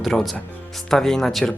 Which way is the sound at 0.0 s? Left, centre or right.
Centre.